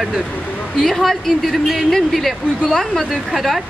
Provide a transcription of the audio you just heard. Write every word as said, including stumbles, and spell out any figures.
İyi hal indirimlerinin bile uygulanmadığı karar.